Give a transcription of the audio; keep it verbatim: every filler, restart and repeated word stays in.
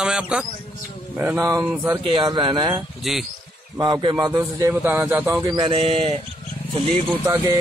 नाम है आपका? मेरा नाम सर के are Raina है। जी। मैं आपके माध्यम से ये बताना चाहता हूँ कि मैंने संजीव गुप्ता के।